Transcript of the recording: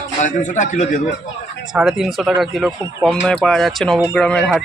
350 টাকা কিলো দিয়ে দেবো। 350 টাকা কিলো, খুব কম দামে পাওয়া যাচ্ছে নবগ্রামের হাট।